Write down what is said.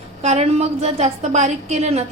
कारण मग जर जास्त बारीक केलं ना.